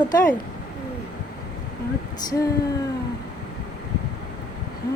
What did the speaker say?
তাই? আচ্ছা।